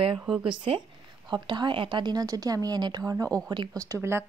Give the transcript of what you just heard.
তৈয়াৰ হৈ গৈছে। সপ্তাহৰ এটা দিনত যদি আমি এনেধৰণৰ ঔষধিক বস্তুবিলাক।